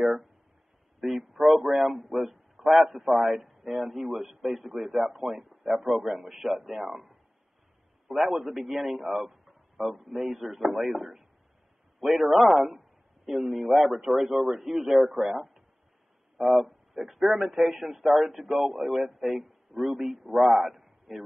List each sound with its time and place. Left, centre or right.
0.0 s a man's voice: centre